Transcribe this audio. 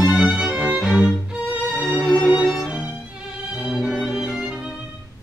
(no speech)